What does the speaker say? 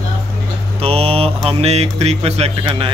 तो हमने एक तारीख पे सिलेक्ट करना है।